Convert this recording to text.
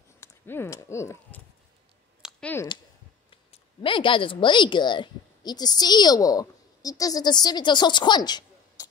Man, guys, it's really good. Eat the cereal. Eat this at the cereal so crunch.